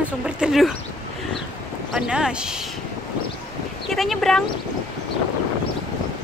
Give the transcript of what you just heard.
Langsung berteduh. Panas. Kita nyebrang.